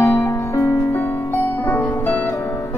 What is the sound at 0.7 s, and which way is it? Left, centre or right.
Music, left.